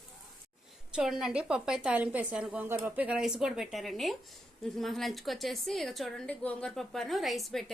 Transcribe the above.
చూడండి, పప్పు అయితే తాలింపు వేసాను, గోంగూర పప్పు. ఇక రైస్ కూడా పెట్టానండి. మా లంచ్కి వచ్చేసి ఇక చూడండి గోంగూర పప్పు రైస్ పెట్టాను.